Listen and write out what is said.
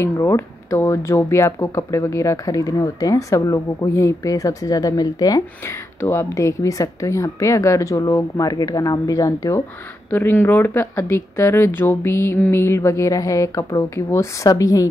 Ring road. तो जो भी आपको कपड़े वगैरह ख़रीदने होते हैं सब लोगों को यहीं पे सबसे ज़्यादा मिलते हैं। तो आप देख भी सकते हो यहाँ पे, अगर जो लोग मार्केट का नाम भी जानते हो तो रिंग रोड पे अधिकतर जो भी मील वगैरह है कपड़ों की वो सब यहीं।